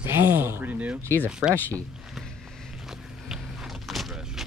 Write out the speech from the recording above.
Dang. Pretty new. She's a freshie. Pretty fresh.